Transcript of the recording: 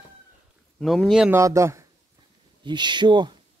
Но мне надо еще.